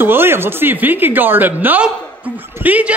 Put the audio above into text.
Williams, let's see if he can guard him. Nope. PJ.